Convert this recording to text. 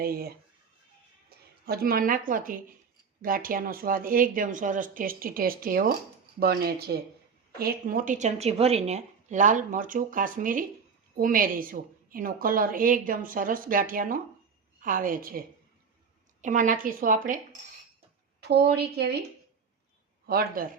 લઈએ. અજમા નાખવાથી ગાંઠિયાનો સ્વાદ એકદમ સરસ ટેસ્ટી ટેસ્ટી એવો બને છે. એક મોટી ચમચી ભરીને લાલ મરચું કાશ્મીરી ઉમેરીશું. એનો કલર એકદમ સરસ ગાંઠિયાનો આવે છે. એમાં નાખીશું આપણે થોડીક એવી હળદર.